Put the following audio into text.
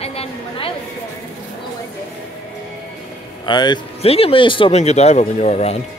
And then when I was born, what was it? I think it may have still been Godiva when you were around.